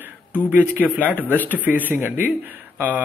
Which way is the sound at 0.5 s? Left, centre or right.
Right.